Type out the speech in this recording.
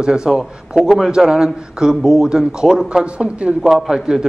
곳에서 복음을 전하는 그 모든 거룩한 손길과 발길들.